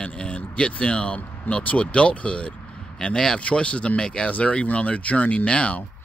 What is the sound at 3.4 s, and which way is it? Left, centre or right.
Speech, left.